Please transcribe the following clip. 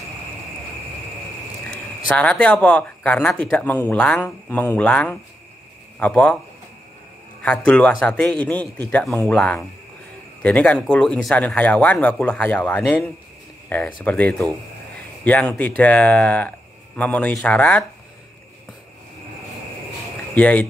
Syaratnya apa? Karena tidak mengulang apa? Haddul wasati ini tidak mengulang. Jadi kan kullu insanin hayawan wa kullu hayawanin, seperti itu. Yang tidak memenuhi syarat yaitu.